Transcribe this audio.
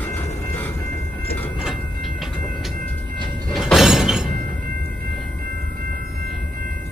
(no speech)